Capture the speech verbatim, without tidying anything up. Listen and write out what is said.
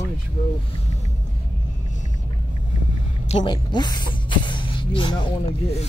Much, bro. He went woof. You would not want to get in.